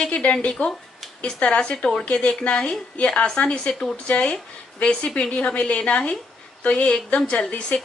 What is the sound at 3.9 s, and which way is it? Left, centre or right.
A woman's voice, left.